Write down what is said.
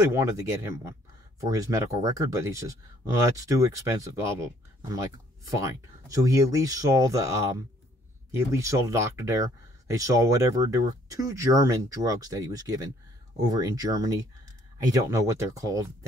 Wanted to get him one for his medical record, but he says, oh, that's too expensive, blah, blah. I'm like, fine. So he at least saw the doctor there. They saw whatever. There were two German drugs that he was given over in Germany. I don't know what they're called.